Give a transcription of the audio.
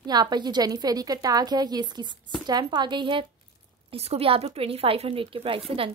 यहाँ पर ये जेनीफेरी का टैग है, ये इसकी स्टैम्प आ गई है। इसको भी आप लोग 2500 के प्राइस से डन।